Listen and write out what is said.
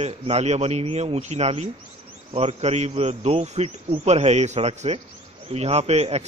नालियां बनी हुई हैं, ऊंची नाली, और करीब 2 फीट ऊपर है ये सड़क से। तो यहाँ पे।